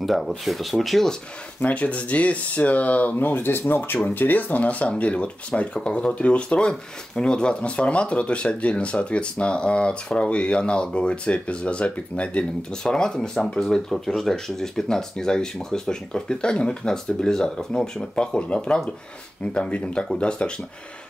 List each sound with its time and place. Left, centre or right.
0.0 s speech: centre
1.6 s speech: left